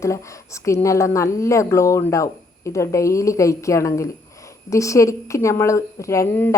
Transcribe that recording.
സ്കിന്നെല്ലാം നല്ല ഗ്ലോ ഉണ്ടാവും ഇത് ഡെയിലി കഴിക്കുകയാണെങ്കിൽ. ഇത് ശരിക്കും നമ്മൾ 2.